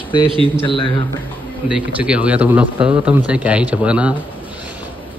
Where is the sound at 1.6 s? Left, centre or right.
Centre.